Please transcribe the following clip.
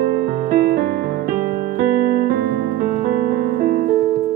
(no speech)